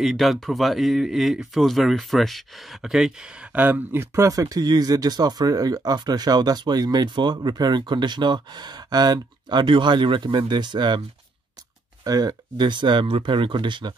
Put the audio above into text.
It does provide, it feels very fresh. Okay, it's perfect to use it just after a shower. That's what it's made for, repairing conditioner, and I do highly recommend this repairing conditioner.